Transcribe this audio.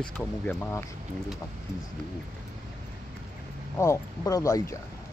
Wszystko mówię, masz, kurwa, w pizdu. O, broda idzie.